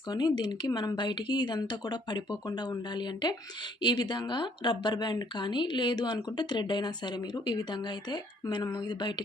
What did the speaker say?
దీనికి మనం బయటికి ఇదంతా కూడా పడిపోకుండా ఉండాలి అంటే ఈ విధంగా రబ్బర్ బ్యాండ్ కానీ లేదు అనుకుంటే థ్రెడ్ అయినా సరే మీరు ఈ విధంగా అయితే మనము ఇది బయటికి.